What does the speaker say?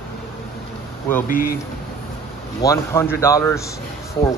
Will be $100 for